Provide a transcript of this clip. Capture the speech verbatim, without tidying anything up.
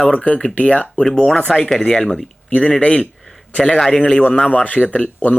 അവർക്ക് കിട്ടിയ ഒരു ബോണസായി കരുതിയാൽ മതി. ഇതിനിടയിൽ ചില കാര്യങ്ങൾ ഈ ഒന്നാം വാർഷികത്തിൽ ഒന്ന്.